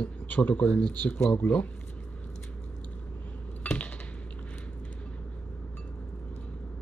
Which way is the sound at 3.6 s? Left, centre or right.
Left.